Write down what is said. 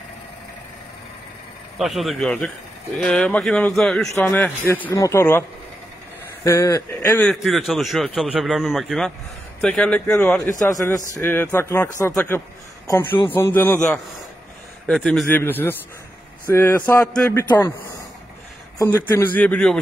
Taşları da gördük. Makinemizde 3 tane elektrikli motor var. Ev elektriğiyle çalışabilen bir makine. Tekerlekleri var. İsterseniz traktörün arkasına takıp komşunun fındığını da temizleyebilirsiniz. Saatte 1 ton fındık temizleyebiliyor bu.